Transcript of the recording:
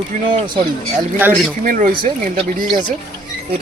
Lutino, sorry, albino female রয়েছে, মেলটা বেরিয়ে গেছে।